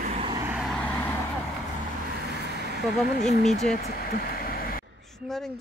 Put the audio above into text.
Babamın inmeyeceği tuttu. Şunların.